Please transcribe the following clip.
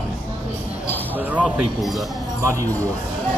But there are people that muddy the water.